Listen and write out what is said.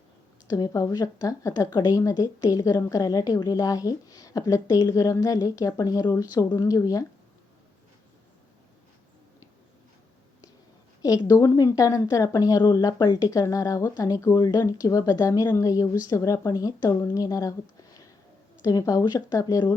तुम्ही पाहू शकता आता कढईमध्ये तेल गरम करायला ठेवलेलं आहे. आपलं तेल गरम झाले की आपण हे रोल सोडून घेऊया. 1-2 मिनिटानंतर आपण ह्या रोलला पलटी करणार आहोत आणि गोल्डन किंवा बदामी रंग येऊस्तोवर आपण हे तळून घेणार आहोत. तुम्ही पाहू शकता आपले रोल.